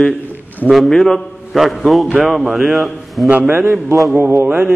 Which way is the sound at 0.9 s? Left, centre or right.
Centre.